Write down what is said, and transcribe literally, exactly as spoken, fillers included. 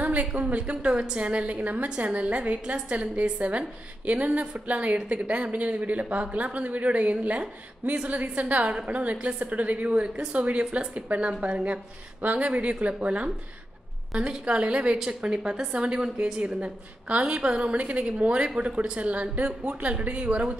அஸ்ஸலாமு அலைக்கும், welcome to our channel. இன்றைக்கி நம்ம சேனலில் weight loss challenge day seven என்னென்ன ஃபுட்லாம் நான் எடுத்துக்கிட்டேன் அப்படின்னு சொல்லி வீடியோவில் பார்க்கலாம். அப்புறம் இந்த வீடியோட எண்டில் மீஷோவில் ரீசெண்டாக ஆர்டர் பண்ண ஒரு நெக்லஸ் செட்டோட ரிவ்யூ இருக்குது. ஸோ வீடியோ ஃபுல்லாக ஸ்கிப் பண்ணாமல் பாருங்கள். வாங்க வீடியோக்குள்ளே போகலாம். அன்றைக்கி காலையில் வெயிட் செக் பண்ணி பார்த்தா seventy one KG இருந்தேன். காலையில் பதினொரு மணிக்கு இன்றைக்கி மோரே போட்டு குடிச்சிடலான்ட்டு வீட்டில் ஆல்ரெடி உர.